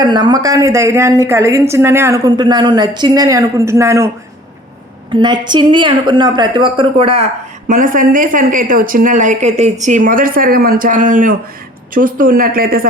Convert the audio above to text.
నమ్మకాన్ని, ధైర్యాన్ని కలిగించిందని అనుకుంటున్నాను, నచ్చిందని అనుకుంటున్నాను. నచ్చింది అనుకున్న ప్రతి ఒక్కరు కూడా మన సందేశానికి అయితే ఒక చిన్న లైక్ అయితే ఇచ్చి, మొదటిసారిగా మన ఛానల్ను చూస్తూ ఉన్నట్లయితే.